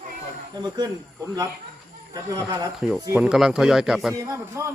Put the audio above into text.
แล้วเมื่อคืนผมรับกลับไปมารับ คนกำลังทยอยกลับกัน ตีสี่มาแบบนอน